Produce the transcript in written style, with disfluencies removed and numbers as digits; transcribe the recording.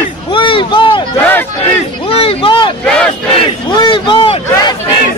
We want justice. We want justice. We want justice.